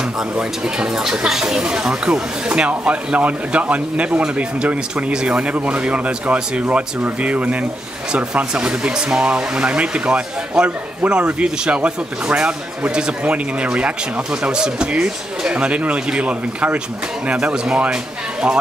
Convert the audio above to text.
I'm going to be coming out with this year. Oh, cool. Now, I never want to be, from doing this 20 years ago, I never want to be one of those guys who writes a review and then sort of fronts up with a big smile when they meet the guy. When I reviewed the show, I thought the crowd were disappointing in their reaction. I thought they were subdued and they didn't really give you a lot of encouragement. Now, that was my...